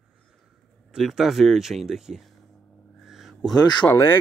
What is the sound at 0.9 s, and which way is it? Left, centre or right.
Speech, centre.